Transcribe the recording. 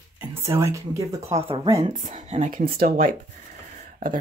And so I can give the cloth a rinse and I can still wipe other